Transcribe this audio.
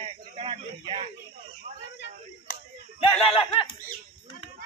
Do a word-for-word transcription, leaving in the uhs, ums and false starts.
ले ले ले।